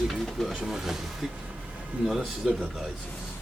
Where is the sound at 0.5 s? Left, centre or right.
Centre.